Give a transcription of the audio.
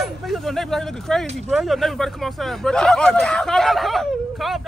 Man, your neighbor out here looking crazy, bro. Your neighbor about to come outside, bro. All right, bro. Calm down, calm down.